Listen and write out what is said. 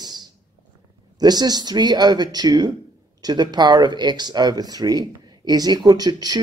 This is 3 over 2 to the power of x over 3 is equal to 2